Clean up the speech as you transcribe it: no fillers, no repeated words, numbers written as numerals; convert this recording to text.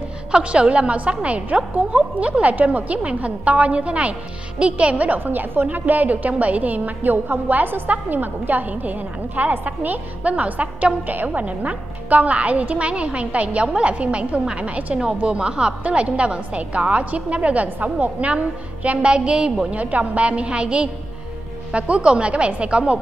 Thật sự là màu sắc này rất cuốn hút, nhất là trên một chiếc màn hình to như thế này. Đi kèm với độ phân giải Full HD được trang bị thì mặc dù không quá xuất sắc nhưng mà cũng cho hiển thị hình ảnh khá là sắc nét với màu sắc trong trẻo và nịnh mắt. Còn lại thì chiếc máy này hoàn toàn giống với lại phiên bản thương mại mà S-Channel vừa mở hộp, tức là chúng ta vẫn sẽ có chip Snapdragon 615, RAM 3GB, bộ nhớ trong 32GB. Và cuối cùng là các bạn sẽ có một